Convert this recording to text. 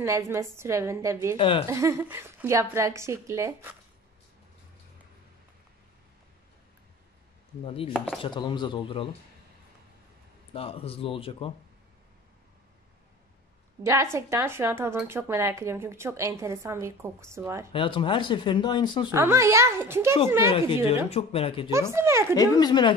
Ezmesi türevinde bir yaprak şekli. Bundan değil de biz çatalımıza dolduralım. Daha hızlı olacak o. Gerçekten şu an tadını çok merak ediyorum. Çünkü çok enteresan bir kokusu var. Hayatım her seferinde aynısını söylüyorum. Ama ya çünkü hepsini merak ediyorum. Çok merak ediyorum. Hepsini merak ediyorum. Hepimiz merak